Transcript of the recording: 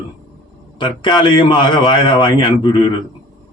தற்காலிகமாக வாய்தா வாங்கி அனுப்பிவிடுகிறது.